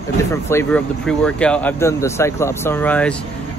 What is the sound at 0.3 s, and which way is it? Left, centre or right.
Speech, centre.